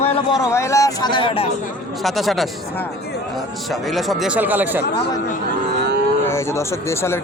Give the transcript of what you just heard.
বড় ভাইলা 27 28। 27 28। হ্যাঁ। আচ্ছা, এগুলো সব দেশাল কালেকশন। এই যে দর্শক, দেশালের।